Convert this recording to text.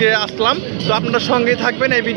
আসলাম। তো আপনারা সঙ্গেই থাকবেন এই।